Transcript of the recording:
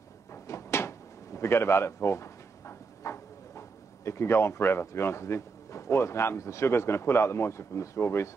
And forget about it for... It can go on forever, to be honest with you. All that's going to happen is the sugar's going to pull out the moisture from the strawberries.